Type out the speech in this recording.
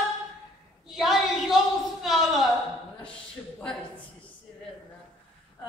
Я ее узнала. Вы ошибаетесь, Елена.